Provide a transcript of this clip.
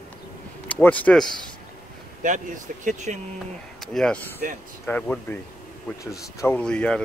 What's this? That is the kitchen Yes, vent. That would be, which is totally out of